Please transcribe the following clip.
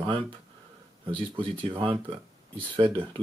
Ramp. Now this positive ramp is fed to